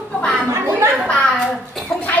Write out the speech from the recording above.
Bà mà cúi bà không say.